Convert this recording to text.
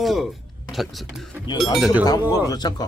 자, 예, 다 먹어, 잠깐.